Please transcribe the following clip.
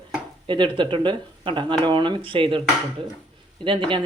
ഇതെടുത്തിട്ടുണ്ട്. കണ്ടോ, നല്ലോണം മിക്സ് ചെയ്തെടുത്തിട്ടുണ്ട്. ഇതെന്തിനാണെന്ന്